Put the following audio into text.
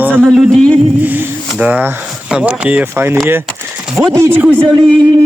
На люди. Да, там такі є файні є. Водичку взяли.